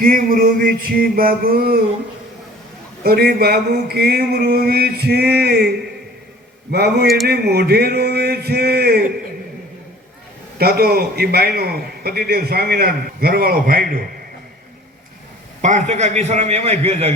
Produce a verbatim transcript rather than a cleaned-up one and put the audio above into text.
કેમ રોવે છે બાબુ? અરે બાબુ, કેમ રોવે છે? બાબુ એને મોઢે રોવે છે. તા તો એ બાઈનો પતિદેવ સ્વામિનારાયણ ઘરવાળો ભાઈડો પાંચ ટકા બિસાડામાં એમાંય ભેજ આવી.